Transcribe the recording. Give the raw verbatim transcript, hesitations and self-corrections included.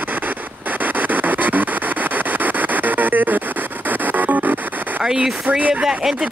Are you free of that entity?